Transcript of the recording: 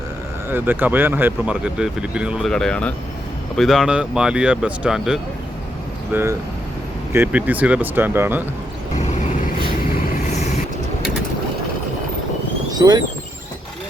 ഇത് കബയാൻ hyper market, ഫിലിപ്പീനുകളുടെ കടയാണ്. അപ്പോൾ ഇതാണ് മാലിയ ബസ് സ്റ്റാൻഡ്. ഇത് KPTCയുടെ ബസ് സ്റ്റാൻഡാണ്.